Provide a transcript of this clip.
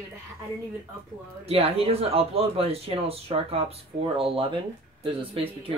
I didn't even upload. Yeah, he doesn't upload, but his channel is SharkOps 411. There's a space between.